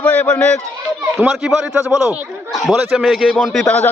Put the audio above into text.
এবার নেক্সট, তোমার কি পাওয়ার ইচ্ছা আছে বলো? বলেছে মেয়েকে এই বোনটি, দেখা যাক।